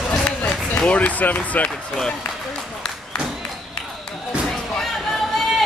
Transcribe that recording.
47 seconds left.